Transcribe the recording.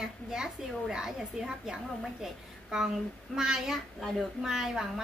Giá siêu ưu đãi và siêu hấp dẫn luôn mấy chị. Còn mai á là được mai bằng.